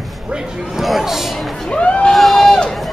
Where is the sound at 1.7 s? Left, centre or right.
Left.